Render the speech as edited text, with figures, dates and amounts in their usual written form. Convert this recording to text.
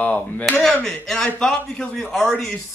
Oh, man. Damn it. And I thought because we had already